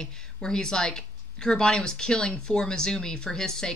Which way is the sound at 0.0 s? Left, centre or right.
Centre.